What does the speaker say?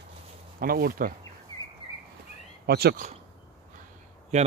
Mana o'rta. Ochiq.